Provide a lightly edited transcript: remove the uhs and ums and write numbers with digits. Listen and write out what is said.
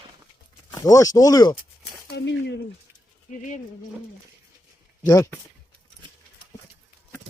Yavaş, ne oluyor? Ben bilmiyorum. Yürüyemiyorum. Gel.